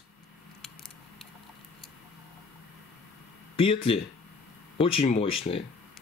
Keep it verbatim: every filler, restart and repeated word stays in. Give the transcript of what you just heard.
Петли очень мощные.